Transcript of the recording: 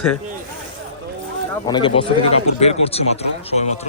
অনেকে বস্তা থেকে কাপড় বের করছে মাত্র, সবাই মাত্র।